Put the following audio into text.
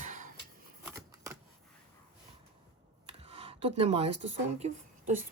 Тут немає стосунків. Тобто